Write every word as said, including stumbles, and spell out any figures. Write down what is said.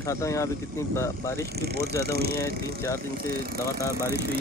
दिखाता हूँ यहाँ पे कितनी बारिश भी बहुत ज़्यादा हुई है, तीन चार दिन से लगातार बारिश हुई।